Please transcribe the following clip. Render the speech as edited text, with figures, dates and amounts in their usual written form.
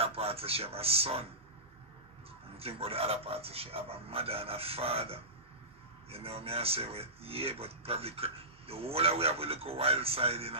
Part so she have a son. And think about the other part so she have a mother and a father. You know me I say, well, yeah, but probably the whole of we have a little wild side, you know.